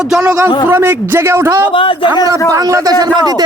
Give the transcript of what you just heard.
জনগণ, শ্রমিক জেগে ওঠো, আমরা বাংলাদেশের মাটিতে।